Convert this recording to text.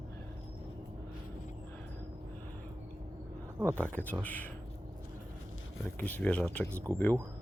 O, takie coś. Jakiś zwierzaczek zgubił.